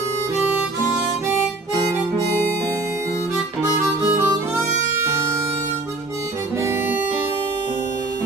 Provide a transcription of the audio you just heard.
(no speech)